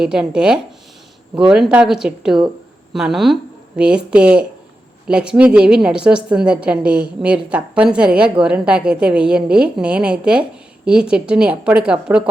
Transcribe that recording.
ఏంటంటే గోరింటాకు చెట్టు మనం వేస్తే లక్ష్మీదేవి నడిచొస్తుందటండి. మీరు తప్పనిసరిగా గోరింటాకు అయితే వేయండి. నేనైతే ఈ చెట్టుని ఎప్పటికప్పుడు.